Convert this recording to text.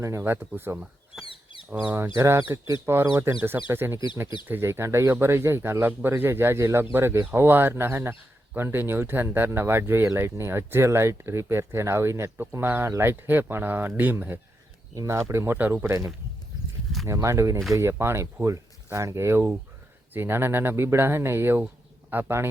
વાત પૂછોમાં જરા કંઈક કંઈક પાવર વધે ને તો સપ્ટેશનની કિક ને કિક થઈ જાય, કાં ડૈયો ભરાઈ જાય, કાં લગ ભરાઈ જાય. જાય જાય લગ ભરાઈ ગઈ. સવારના હે ને કન્ટિન્યુ ઉઠ્યા ને તારના વાટ જોઈએ લાઇટની. હજે લાઇટ રિપેર થઈને આવીને ટૂંકમાં લાઇટ હે પણ ડીમ હે, એમાં આપણી મોટર ઉપડે નહીં. ને માંડવીને જોઈએ પાણી ફૂલ, કારણ કે એવું જે નાના નાના બીબડા હે ને એવું આ પાણી.